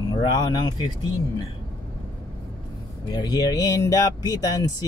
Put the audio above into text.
Round ng 15. We are here in Dapitan City.